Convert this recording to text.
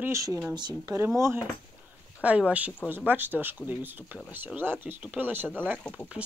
Скорішої нам всім перемоги. Хай ваші кози, бачите, аж куди відступилася. Взад відступилася далеко по.